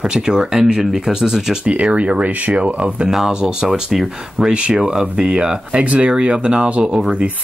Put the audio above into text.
Particular engine, because this is just the area ratio of the nozzle. So it's the ratio of the exit area of the nozzle over the